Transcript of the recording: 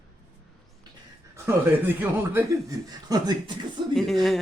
এদিকে মুখ রেখেছি, ওদিক থেকে সরিয়ে।